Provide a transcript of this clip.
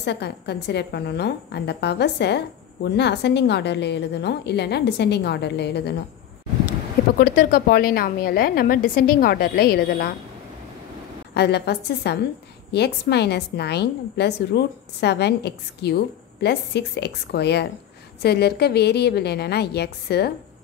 Consider பண்ணணும். அந்த பவர்ஸை ஒன்று அசெண்டிங் ஆர்டரில் எழுதணும், இல்லைன்னா டிசெண்டிங் ஆர்டரில் எழுதணும். இப்போ கொடுத்துருக்க பாலினாமியலை நம்ம டிசெண்டிங் ஆர்டரில் எழுதலாம். அதில் first sum x minus 9 plus root 7 x cube plus 6 x square. So இதில் இருக்க வேரியபிள் என்னென்னா எக்ஸு.